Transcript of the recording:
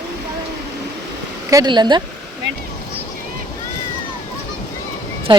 കേട്ടില്ല, എന്താ?